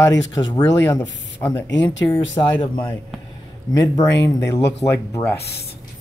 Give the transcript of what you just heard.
Because really on the anterior side of my midbrain, they look like breasts.